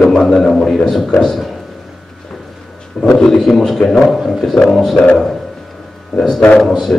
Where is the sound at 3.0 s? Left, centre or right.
Centre.